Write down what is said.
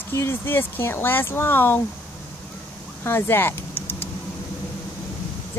Cute as this can't last long. Huh, Zach?